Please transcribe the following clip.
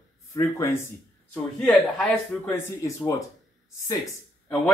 Frequency. So here the highest frequency is what? 6. And what